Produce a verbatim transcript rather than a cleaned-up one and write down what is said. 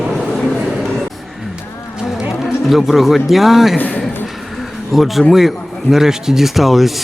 Доброго дня. Отже, ми нарешті дістались.